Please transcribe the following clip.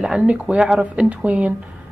عنك ويعرف أنت وين.